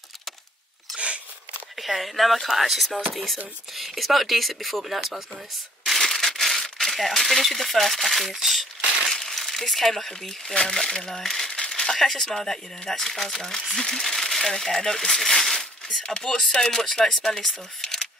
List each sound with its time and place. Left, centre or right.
0.9 s a sound: right
1.8 s speech: centre
5.9 s crumpling: centre
9.0 s crumpling: centre
9.3 s speech: centre
11.5 s a sound: left
11.8 s speech: centre
16.0 s speech: left